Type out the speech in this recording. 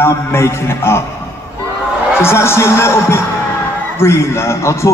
I'm making it up. So it's actually a little bit realer. I'll talk.